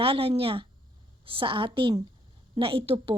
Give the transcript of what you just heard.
Niya sa atin na ito po.